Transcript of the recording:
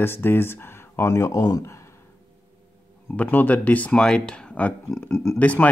Test these on your own. But note that this might